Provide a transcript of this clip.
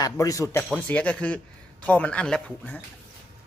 าศบริสุทธิ์แต่ผลเสียก็คือท่อมันอั้นและผุนะฮะ